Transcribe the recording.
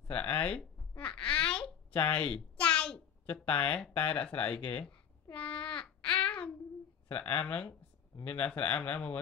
ស្រៈអៃ ស្រៈអៃ ចៃ ចៃ ចុះតែតែដាក់ស្រៈអីគេ? ស្រៈអាំ ស្រៈអាំហ្នឹងមានដាក់ស្រៈអាំណាមើល។